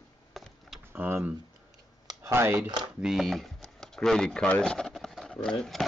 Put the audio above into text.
Hide the graded card. Right.